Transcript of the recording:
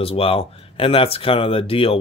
As well. And that's kind of the deal.